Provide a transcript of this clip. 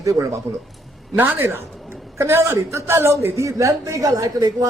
သိဝင်ပါဘူးလို့နားလေလား။ခင်ဗျားကလေတသက်လုံးလေဒီလမ်းသေးကလာကလေးကွာ။